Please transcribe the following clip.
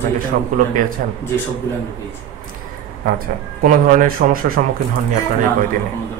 আপনাকে সবগুলো পেয়েছেন? যে সবগুলো আমরা পেয়েছি। আচ্ছা, কোনো ধরনের সমস্যার সম্মুখীন হননি আপনারা এই কয়দিনে? কোনো।